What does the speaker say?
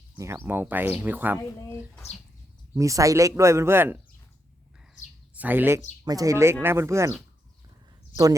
นี่ครับมองไปมีความ มีไซส์เล็กด้วยเพื่อนๆไซส์เล็กไม่ใช่เล็กนะเพื่อนๆต้น